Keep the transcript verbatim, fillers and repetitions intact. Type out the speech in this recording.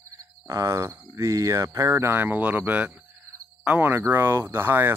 uh, the uh, paradigm a little bit. I want to grow the highest.